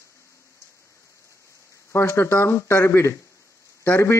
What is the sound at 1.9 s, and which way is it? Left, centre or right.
Speech, left.